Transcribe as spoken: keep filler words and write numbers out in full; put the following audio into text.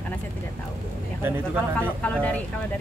Karena saya tidak tahu. Ya, Dan itu kan nanti, kalau kalau kalau uh, dari kalau dari.